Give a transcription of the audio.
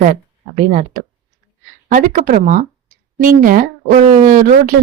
அப்படின்னு அர்த்தம். அதுக்கப்புறமா நீங்க ஒரு ரோட்ல